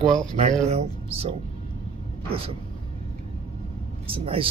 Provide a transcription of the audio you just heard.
Well, yeah. So, listen, it's a nice